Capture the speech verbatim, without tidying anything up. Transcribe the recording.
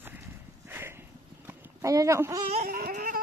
Phải nhớ rộng.